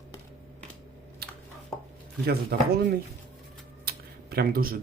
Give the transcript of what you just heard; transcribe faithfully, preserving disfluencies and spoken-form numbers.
Я задоволений. Прям дуже.